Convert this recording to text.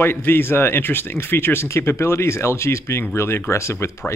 Despite these interesting features and capabilities, LG's being really aggressive with price.